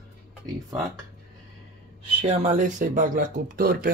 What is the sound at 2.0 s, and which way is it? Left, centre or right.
Speech, right.